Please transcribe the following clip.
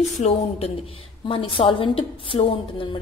Flow ఉంటుంది, మన solvent flow ఉంటుంది అనమాట.